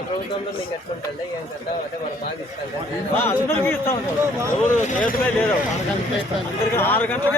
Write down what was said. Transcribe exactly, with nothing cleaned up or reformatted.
ప్రభుత్వంలో మీకు ఎట్లుంటుంది, ఏం కదా అంటే వాళ్ళు బాగా ఇస్తారు కదా? ఆ, అందరికీ ఇస్తాం, ఎవరు భేదమే లేదు, అందరికీ ఆరు గంటలకే.